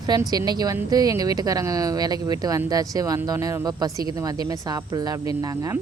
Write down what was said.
Friends, இன்றைக்கி வந்து எங்கள் வீட்டுக்காரங்க வேலைக்கு போயிட்டு வந்தாச்சு. வந்தோடனே ரொம்ப பசிக்குது, மதியமே சாப்பிட்ல அப்படின்னாங்க.